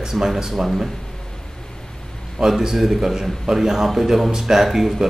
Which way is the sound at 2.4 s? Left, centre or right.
Centre.